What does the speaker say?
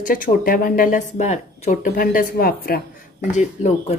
छोट्या भांड्यालाच छोटं भांडंच वापरा, म्हणजे लवकर.